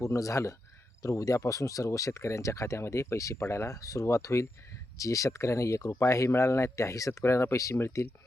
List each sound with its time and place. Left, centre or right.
0.0 s speech: left